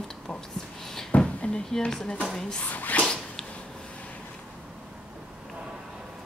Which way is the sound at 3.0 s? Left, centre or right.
Centre.